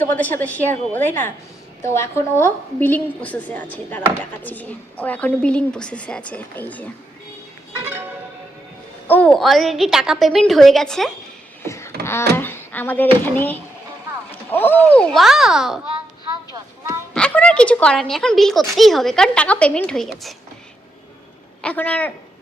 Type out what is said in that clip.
তোমাদের সাথে শেয়ার করবো, তাই না? তো এখন ও বিলিং প্রসেসে আছে, দাঁড়াও দেখাচ্ছি। ও এখন বিলিং প্রসেসে আছে, এই যে। ও অলরেডি টাকা পেমেন্ট হয়ে গেছে। আর আমাদের এখানে, ও ওয়াও, এখন আর কিছু করার নেই, এখন বিল করতেই হবে, কারণ টাকা পেমেন্ট হয়ে গেছে। এখন আর।